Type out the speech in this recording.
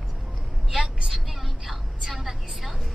약 300m 전방에서.